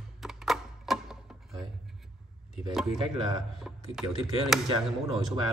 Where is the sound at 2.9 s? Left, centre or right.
Centre.